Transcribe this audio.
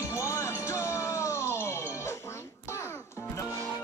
1, go!